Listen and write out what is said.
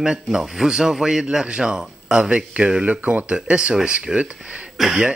Maintenant, vous envoyez de l'argent avec le compte SOS Keut, eh bien,